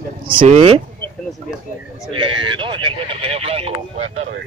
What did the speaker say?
Sí. ¿Dónde se encuentra el señor Franco? Buenas tardes.